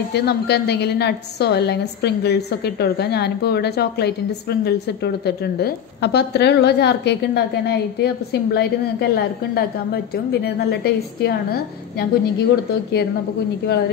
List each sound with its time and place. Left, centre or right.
0.1 s a woman's voice: left